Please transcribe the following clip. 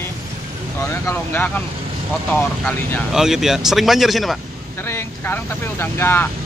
Soalnya kalau enggak kan kotor kalinya. Oh gitu ya. Sering banjir sini, Pak? Sering, sekarang tapi udah enggak.